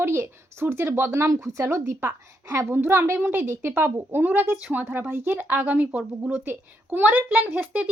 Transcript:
করিয়ে সূর্যের বদনাম ঘুচালো দীপা। হ্যাঁ বন্ধুরা, আমরা এমনটাই দেখতে পাবো অনুরাগের ছোঁয়া ধারাবাহিকের আগামী পর্বগুলোতে। কুমারের প্ল্যান ভেস্তে।